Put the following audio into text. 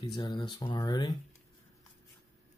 These out of this one already.